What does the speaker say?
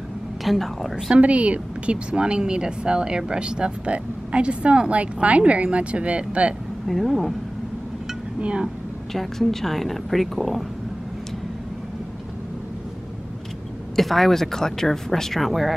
$10. Somebody keeps wanting me to sell airbrush stuff, but I just don't like find very much of it. But I know. Yeah. Jackson China, pretty cool. If I was a collector of restaurant ware,